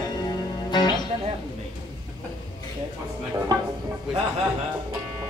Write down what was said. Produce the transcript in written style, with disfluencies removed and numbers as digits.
How did that happen to me? Okay. What's the next question?